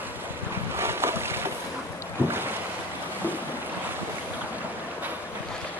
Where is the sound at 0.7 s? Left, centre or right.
Right.